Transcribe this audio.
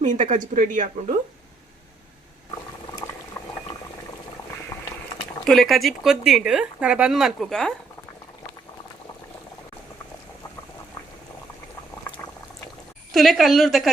ಮೀನ್ದ ಕಜಿಪು ರೆಡಿ ಆಪುಂಡು. ತುಲೆ ಕಜಿಪ್ ಕೊದ್ದಿಂಡು ನರ ಬಂದ್ ಮಲ್ಪುಗ. ತುಲೆ ಕಲ್ಲೂರ್ದ.